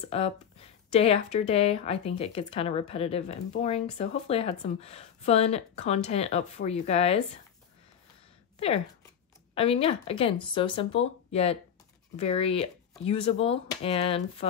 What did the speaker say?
Up day after day. I think it gets kind of repetitive and boring. So hopefully I had some fun content up for you guys. There. I mean, yeah, again, so simple, yet very usable and fun.